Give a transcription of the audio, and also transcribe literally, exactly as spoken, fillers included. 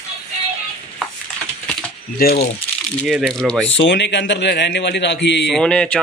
देखो ये देख लो भाई, सोने के अंदर रहने वाली राखी है ये। सोने।